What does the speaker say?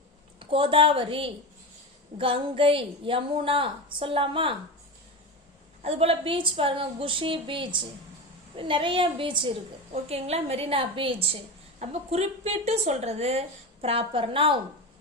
கோதாவரி, கங்கை, யமுனா சொல்லாமா? அதுபோல் பீச் பாருங்கள், குஷி பீச், நிறைய பீச் இருக்குது. ஓகேங்களா? மெரினா பீச். அப்போ குறிப்பிட்டு சொல்கிறது ப்ராப்பர் நவுன்.